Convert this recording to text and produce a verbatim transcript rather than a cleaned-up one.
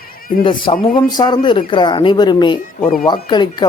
இந்த சமூகம் சார்ந்து இருக்கிற அனைவருமே ஒரு வாக்களிக்க.